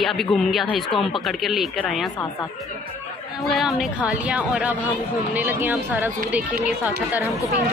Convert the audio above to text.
अभी घूम गया था, इसको हम पकड़ के लेकर आए हैं साथ साथ। खाना वगैरह हमने खा लिया और अब हम घूमने लगे हैं। अब सारा ज़ू देखेंगे साथ साथ, और हमको भी।